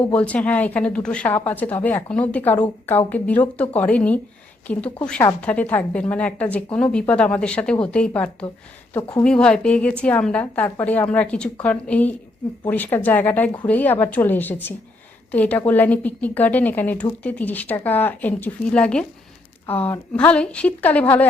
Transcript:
বলছে হ্যাঁ এখানে দুটো সাপ আছে, তবে এখনও অবধি কাউকে বিরক্ত করেনি, কিন্তু খুব সাবধানে থাকবেন, মানে একটা যে কোনো বিপদ আমাদের সাথে হতেই পারতো। তো খুবই ভয় পেয়ে গেছি আমরা। তারপরে আমরা কিছুক্ষণ এই পরিষ্কার জায়গাটায় ঘুরেই আবার চলে এসেছি। তো এটা কল্যাণী পিকনিক গার্ডেন, এখানে ঢুকতে 30 টাকা এন্ট্রি ফি লাগে। আর ভালোই, শীতকালে ভালো।